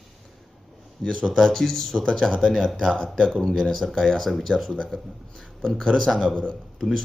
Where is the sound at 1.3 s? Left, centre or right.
Centre.